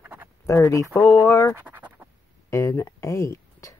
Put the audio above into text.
34, and 8.